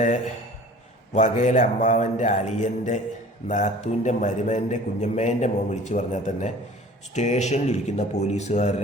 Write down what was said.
വകയിലെ അമ്മാവന്റെ അളിയന്റെ നാത്തൂന്റെ മരുമേന്റെ കുഞ്ഞമ്മേന്റെ മോൻ വിളിച്ചു പറഞ്ഞാൽ തന്നെ സ്റ്റേഷനിലിരിക്കുന്ന പോലീസുകാരുടെ.